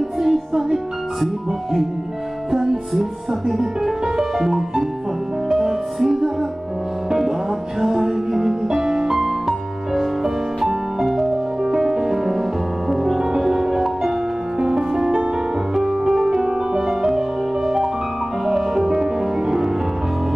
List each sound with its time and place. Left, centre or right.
0.2 s music: centre
2.5 s speech: centre
4.2 s music: centre
7.8 s music: centre
11.7 s music: centre
13.4 s music: centre
16.3 s music: right
18.5 s music: centre